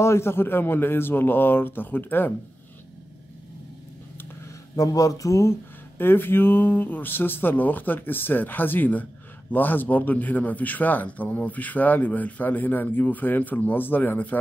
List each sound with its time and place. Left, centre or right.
0.0 s a man's voice: left
4.7 s speech: left
5.9 s a man's voice: left